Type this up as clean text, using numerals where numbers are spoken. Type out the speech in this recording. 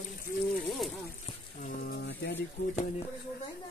थियो हो। त्यहाँदेखिको।